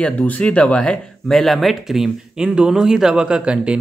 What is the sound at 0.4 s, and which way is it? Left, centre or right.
Speech, left.